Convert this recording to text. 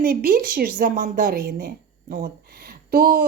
Більші ж за мандарини, от, то